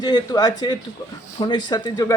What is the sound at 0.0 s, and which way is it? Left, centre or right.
A man's voice, centre.